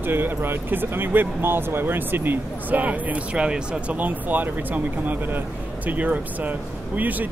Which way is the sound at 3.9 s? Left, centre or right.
Right.